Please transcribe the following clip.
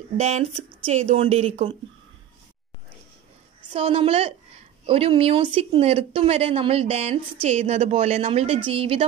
Dance ചെയ്തുകൊണ്ടിരിക്കും. So നമ്മൾ ഒരു മ്യൂസിക് നിർത്തും വരെ നമ്മൾ ഡാൻസ് ചെയ്യുന്നത് പോലെ നമ്മളുടെ ജീവിതം.